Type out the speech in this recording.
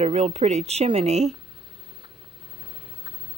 A real pretty chimney.